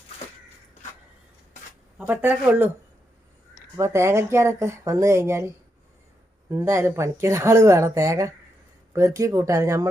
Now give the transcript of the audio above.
അപ്പോൾ ഇത്രയൊക്കെ ഉള്ളൂ. അപ്പോൾ തേങ്ങയ്ക്കാരൊക്കെ വന്നു കഴിഞ്ഞാൽ എന്തായാലും പണിക്കൊരാൾ വേണം തേങ്ങ പെറുക്കി കൂട്ടാൻ. നമ്മൾ.